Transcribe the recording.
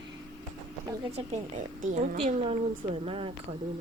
นี่ก็จะเป็นเตียง โอ้ เนาะ เตียงนอนคุณสวยมาก ขอดูหน่อย